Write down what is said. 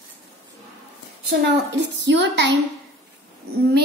So now it's your time.